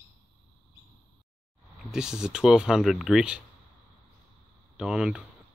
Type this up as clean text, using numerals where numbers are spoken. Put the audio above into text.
This is a 1200 grit diamond.